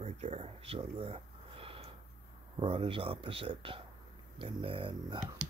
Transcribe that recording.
Right there. So the rod is opposite. And then